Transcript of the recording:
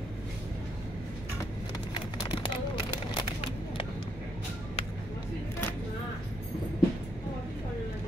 搞得我都想上面了。我去干什么啊？我这小人。